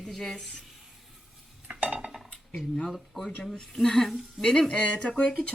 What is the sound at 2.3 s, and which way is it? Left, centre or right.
Dishes, left.